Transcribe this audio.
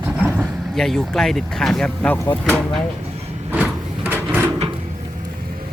อย่าอยู่ใกล้เด็ดขาดครับ เราขอเตือนไว้